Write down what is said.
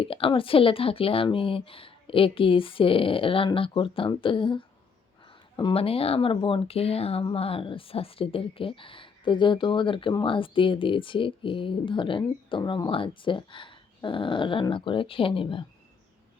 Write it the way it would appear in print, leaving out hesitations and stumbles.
আমার ছেলে থাকলে আমি একই সে রান্না করতাম। তো মানে আমার বোনকে, আমার শাশুড়িদেরকে, তো যেহেতু ওদেরকে মাছ দিয়ে দিয়েছি কি ধরেন তোমরা মাছ রান্না করে খেয়ে নেবে।